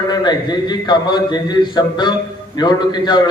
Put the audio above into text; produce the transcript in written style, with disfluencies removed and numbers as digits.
नाही. जे जी कामं, जे जे शब्द निवडणुकीच्या वेळेस.